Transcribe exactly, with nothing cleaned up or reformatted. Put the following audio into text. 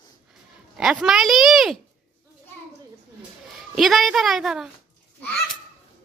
Smiley, इधर इधर आ, इधर आ।